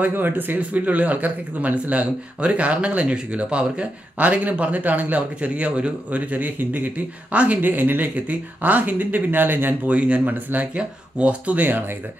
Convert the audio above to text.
സ്വാഭാവികമായിട്ട് സെയിൽസ് ഫീൽഡിലുള്ള ആൾക്കാർക്കൊക്കെ ഇത് മനസ്സിലാകും. അവർ കാരണങ്ങൾ അന്വേഷിക്കുമല്ലോ. അപ്പോൾ അവർക്ക് ആരെങ്കിലും പറഞ്ഞിട്ടാണെങ്കിൽ അവർക്ക് ഒരു ചെറിയ ഹിന്റ് കിട്ടി. ആ ഹിന്റ് എന്നിലേക്ക് എത്തി. ആ ഹിന്റിന്റെ പിന്നാലെ ഞാൻ പോയി ഞാൻ മനസ്സിലാക്കിയ വസ്തുതയാണ് ഇത്.